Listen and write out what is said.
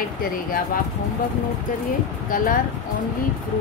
करेगा। अब आप होमवर्क नोट करिए, colour only fruit.